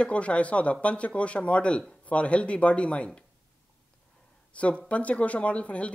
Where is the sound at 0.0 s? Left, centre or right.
Left.